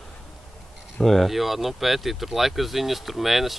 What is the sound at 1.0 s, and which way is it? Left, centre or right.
Speech, centre.